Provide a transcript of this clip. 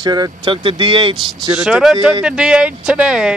Should have took the DH. Should have took the DH today.